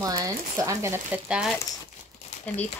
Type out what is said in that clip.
One. So I'm going to put that in the